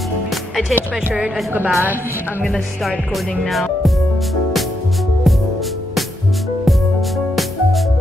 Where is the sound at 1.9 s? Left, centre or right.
Left.